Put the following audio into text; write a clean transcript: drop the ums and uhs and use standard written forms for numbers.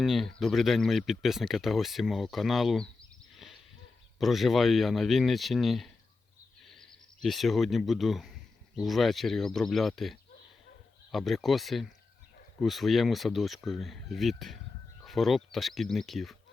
Добрий день, мої підписники та гості мого каналу. Проживаю я на Вінниччині і сьогодні буду ввечері обробляти абрикоси у своєму садочкові від хвороб та шкідників.